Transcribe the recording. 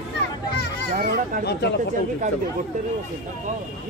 Chair ଗୁଡ଼ା କାଢ଼ିଦିଅ, ଗୋଟେ chair ବି କାଢ଼ିଦିଅ, ଗୋଟେରେ ବସେଇ।